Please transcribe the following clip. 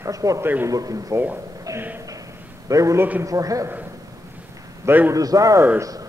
That's what they were looking for. They were looking for heaven. They were desirous.